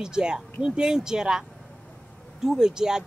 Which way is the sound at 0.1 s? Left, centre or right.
Centre.